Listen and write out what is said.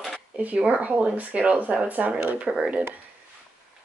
If you weren't holding Skittles, that would sound really perverted.